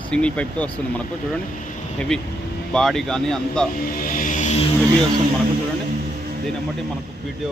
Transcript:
Single పైప్తో వస్తుంది మనకు చూడండి. హెవీ బాడీ కానీ అంతా హెవీ వస్తుంది మనకు చూడండి. దీని బట్టి మనకు పీటీఓ.